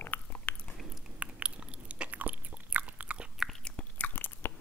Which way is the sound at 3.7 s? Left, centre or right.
Left.